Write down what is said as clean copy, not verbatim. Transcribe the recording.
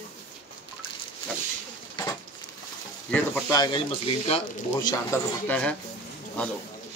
ये दुपट्टा आएगा जी मसलिन का, बहुत शानदार दुपट्टा है। आ जाओ।